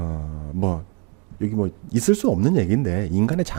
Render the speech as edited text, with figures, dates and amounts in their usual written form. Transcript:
뭐 여기 뭐 있을 수 없는 얘기인데 인간의